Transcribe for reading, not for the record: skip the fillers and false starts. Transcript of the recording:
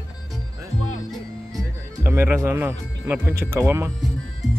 Ya mi raza, una pinche caguama.